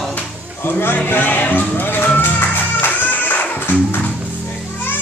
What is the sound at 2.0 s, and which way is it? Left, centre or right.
Music, left.